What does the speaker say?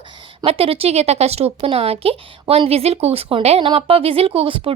ಮತ್ತು ರುಚಿಗೆ ತಕ್ಕಷ್ಟು ಉಪ್ಪನ್ನ ಹಾಕಿ ಒಂದು ವಿಸಿಲ್ ಕೂಗಿಸ್ಕೊಂಡೆ. ನಮ್ಮಪ್ಪ ವಿಸಿಲ್ ಕೂಗಿಸ್ಬಿಟ್ಟು.